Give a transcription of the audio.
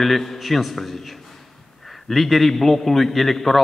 15. Liderii blocului electoral.